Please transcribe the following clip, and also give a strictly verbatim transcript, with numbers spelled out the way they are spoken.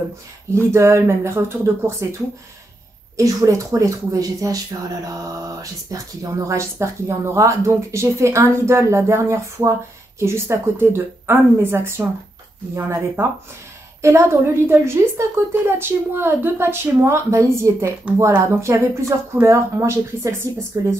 Lidl, même les retours de courses et tout. Et je voulais trop les trouver. J'étais là, je fais oh là là, j'espère qu'il y en aura, j'espère qu'il y en aura. Donc j'ai fait un Lidl la dernière fois qui est juste à côté de un de mes actions. Il n'y en avait pas. Et là, dans le Lidl juste à côté là de chez moi, à deux pas de chez moi, bah ils y étaient. Voilà, donc il y avait plusieurs couleurs. Moi j'ai pris celle-ci parce que les